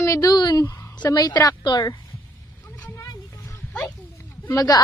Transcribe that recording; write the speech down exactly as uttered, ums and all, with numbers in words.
Kami dun sa may tractor. Mag.